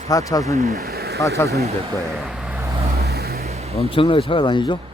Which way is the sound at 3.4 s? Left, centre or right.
Right.